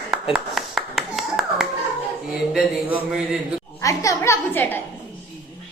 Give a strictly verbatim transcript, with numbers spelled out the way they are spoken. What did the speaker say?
എന്റെ ദൈവമേ, ഇത് എന്ത്? അടുത്ത നമ്മുടെ അപ്പുച്ചേട്ടൻ.